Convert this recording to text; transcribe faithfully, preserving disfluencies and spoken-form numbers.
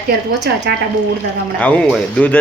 અત્યારે તો ઓછા ચાટા બહુ ઉડતા હતા હમણાં. આ શું હોય દૂધ?